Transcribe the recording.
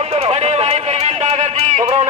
बड़े भाई प्रवीण डागर जी।